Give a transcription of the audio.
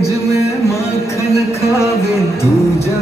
में माखन खावे तू।